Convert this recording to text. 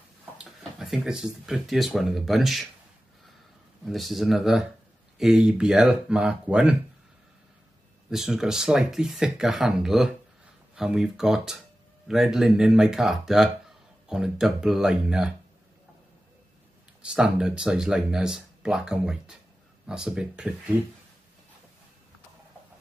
I think this is the prettiest one of the bunch. And this is another AEB-L Mark 1. This one's got a slightly thicker handle, and we've got red linen micarta on a double liner. Standard size liners, black and white. That's a bit pretty.